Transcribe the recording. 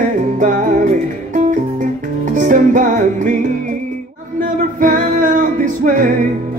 Stand by me, stand by me. I've never felt this way.